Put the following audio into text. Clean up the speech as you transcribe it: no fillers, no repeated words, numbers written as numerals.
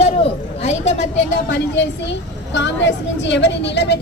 ఐకమత్యంగా పనిచేసి కాంగ్రెస్ నుంచి ఎవరి నిలబెట్టి.